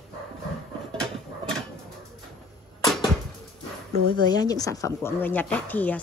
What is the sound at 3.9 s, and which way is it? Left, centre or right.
Speech, right.